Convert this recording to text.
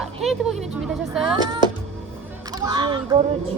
케이트 고객님 준비되셨어요? 이거를.